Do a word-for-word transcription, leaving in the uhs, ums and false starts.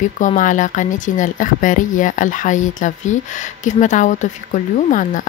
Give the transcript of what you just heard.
بكم على قناتنا الإخبارية الحياة لافي. كيف ما تعودتوا في كل يوم عندنا.